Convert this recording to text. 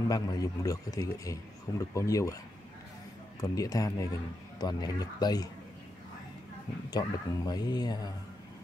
Băng mà dùng được thì không được bao nhiêu cả. Còn đĩa than này thì toàn nhà Nhật Tây, chọn được mấy.